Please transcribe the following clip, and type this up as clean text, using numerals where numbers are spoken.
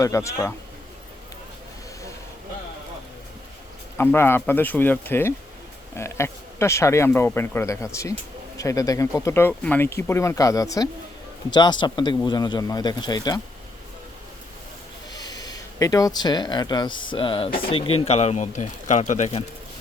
কাজ করা। আমরা আপনাদের সুবিধার্থে একটা শাড়ি আমরা ওপেন করে দেখাচ্ছি। শাড়িটা দেখেন কতটা, মানে কি পরিমাণ কাজ আছে, জাস্ট আপনাদেরকে বোঝানোর জন্য। এই দেখেন শাড়িটা, এটা হচ্ছে একটা sea green colour মধ্যে, কালারটা দেখেন।